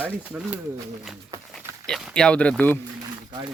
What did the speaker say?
ಗಾಡಿ ಸ್ಮೆಲ್. ಯಾವುದ್ರದ್ದು? ಗಾಡಿ.